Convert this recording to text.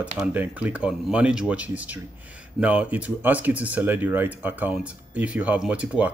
And then click on Manage Watch History. Now it will ask you to select the right account. If you have multiple